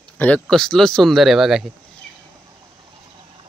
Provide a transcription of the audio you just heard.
म्हणजे कसलं सुंदर आहे बघा हे.